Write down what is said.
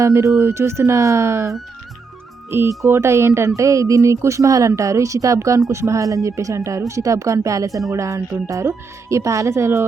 మీరు చూస్తున్న ఈ కోట ఏంటంటే దీన్ని ఖుష్ మహల్ అంటారు. ఈ షితాబ్ ఖాన్ ఖుష్ మహల్ అని చెప్పేసి అంటారు. షితాబ్ ఖాన్ ప్యాలెస్ అని కూడా అంటుంటారు. ఈ ప్యాలెస్లో.